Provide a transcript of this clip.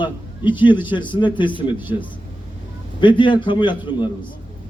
2 yıl içerisinde teslim edeceğiz. Ve diğer kamu yatırımlarımız.